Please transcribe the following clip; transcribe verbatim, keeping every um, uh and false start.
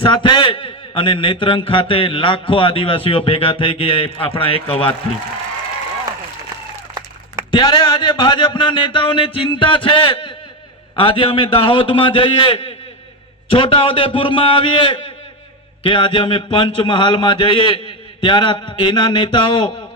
સાથે અને નેત્રંગ ખાતે લાખો આદિવાસીઓ ભેગા થઈ ગયા આપણા એક અવાજથી. ત્યારે આજે ભાજપના નેતાઓને ચિંતા છે. આજે અમે દાહોદમાં જઈએ, છોટાઉદેપુરમાં આવીએ કે આજે અમે પંચમહાલમાં જઈએ, ત્યારે એના નેતાઓ.